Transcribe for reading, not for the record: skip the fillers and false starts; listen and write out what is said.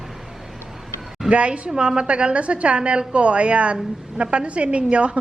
Guys, yung mga matagal na sa channel ko, ayan, napansin ninyo.